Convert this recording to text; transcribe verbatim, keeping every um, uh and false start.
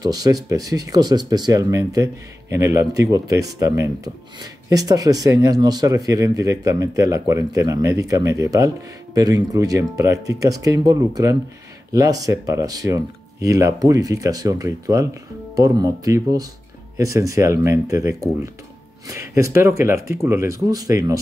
Específicos, especialmente en el Antiguo Testamento. Estas reseñas no se refieren directamente a la cuarentena médica medieval, pero incluyen prácticas que involucran la separación y la purificación ritual por motivos esencialmente de culto. Espero que el artículo les guste y nos